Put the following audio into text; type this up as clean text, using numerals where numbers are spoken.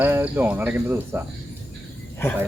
Loan അടയ്ക്കേണ്ട ദിവസമാണ്.